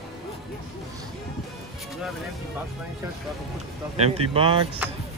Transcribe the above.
You have an empty box by any chance so I can put the stuff in? Empty box.